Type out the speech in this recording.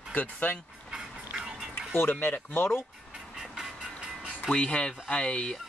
Good thing. Automatic model. We have a